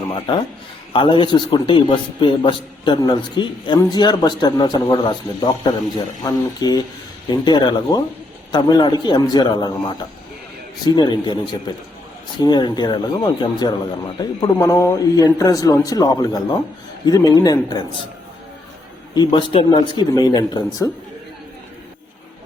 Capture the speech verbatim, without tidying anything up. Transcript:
అనమాట. అలాగే చూసుకుంటే ఈ bus bus terminals కి ఎంజీఆర్ బస్ టెర్మినల్స్ అని కూడా రాసింది. డాక్టర్ ఎంజీఆర్. మనకి ఎన్టీఆర్ ఎలాగో తమిళనాడుకి ఎంజీఆర్ అలాగనమాట. సీనియర్ ఎన్టీఆర్ అని చెప్పేది. సీనియర్ ఎన్టీఆర్ ఎలాగో మనకి ఎంజీఆర్ అలాగనమాట. ఇప్పుడు మనం ఈ ఎంట్రన్స్ లోంచి లోపలికి వెళ్దాం. ఇది మెయిన్ ఎంట్రన్స్. ఈ బస్ టెర్మినల్స్ కి ఇది మెయిన్ ఎంట్రన్స్.